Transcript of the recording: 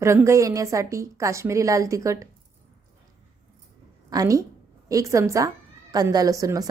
रंग येण्यासाठी काश्मीरी लाल तिखट आणि 1 चमचा कांदा लसूण मसाला.